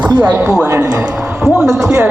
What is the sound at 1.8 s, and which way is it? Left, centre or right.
Speech, right.